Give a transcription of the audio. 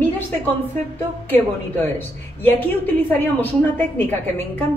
Mira este concepto, qué bonito es. Y aquí utilizaríamos una técnica que me encanta.